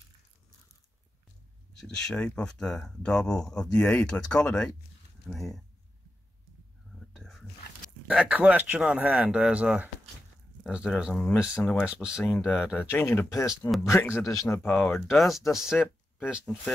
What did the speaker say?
See the shape of the double of the 8, let's call it 8 in here. A bit different. A question on hand, as there is a miss in the Vespa scene that changing the piston brings additional power. Does the SIP piston fit?